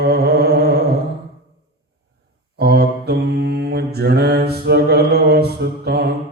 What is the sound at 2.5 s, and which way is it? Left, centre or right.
Mantra, right.